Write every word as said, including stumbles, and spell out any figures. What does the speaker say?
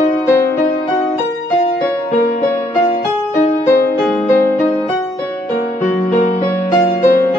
(no speech)